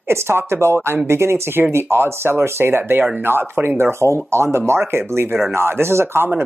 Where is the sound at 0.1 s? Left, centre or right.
Right.